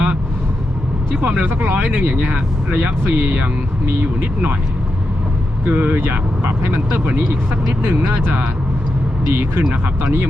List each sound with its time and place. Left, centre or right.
1.2 s speech: right
1.5 s speech: right
2.1 s speech: centre
2.7 s speech: right
5.6 s speech: right
7.9 s speech: right
9.3 s speech: right